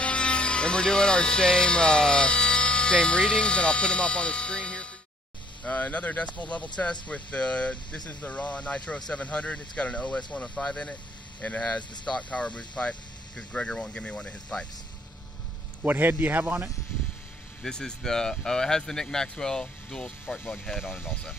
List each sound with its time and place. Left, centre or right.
0.0 s speech: centre
15.8 s a man's voice: right
17.6 s speech: centre
20.3 s speech: left